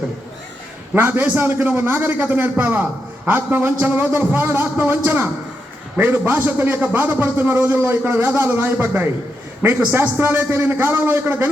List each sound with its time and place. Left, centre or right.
0.9 s a man's voice: right